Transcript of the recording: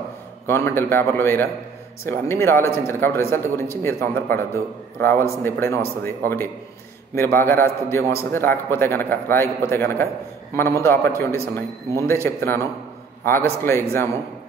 Government పేపర్లు వేయరా? So ఇవన్నీ మీరు ఆలోచించండి. కాబట్టి రిజల్ట్ గురించి మీరు తొందరపడద్దు, రావాల్సింది ఎప్పుడైనా వస్తుంది. ఒకటి, మీరు బాగా రాస్తే ఉద్యోగం వస్తుంది, రాకపోతే కనుక, రాయకపోతే కనుక మన ముందు ఆపర్చునిటీస్ ఉన్నాయి. ముందే చెప్తున్నాను, ఆగస్టులో ఎగ్జాము.